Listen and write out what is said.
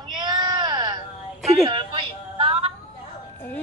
잘 놀고 있어?